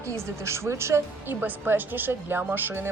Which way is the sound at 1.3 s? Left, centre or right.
Right.